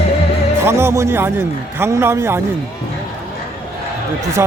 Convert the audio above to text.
광화문이 아닌 강남이 아닌 부산.